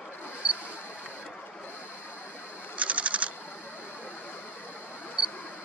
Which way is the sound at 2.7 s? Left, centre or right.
Right.